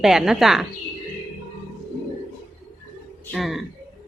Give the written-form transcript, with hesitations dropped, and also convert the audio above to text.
8นะจ๊ะ